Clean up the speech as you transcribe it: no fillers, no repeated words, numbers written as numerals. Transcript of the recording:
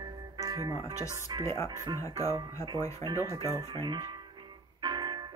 Who might have just split up from her boyfriend or her girlfriend.